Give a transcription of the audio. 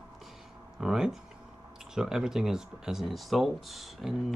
Alright, so everything is as installed, and